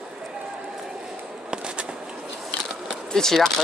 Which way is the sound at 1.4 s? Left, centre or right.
Centre.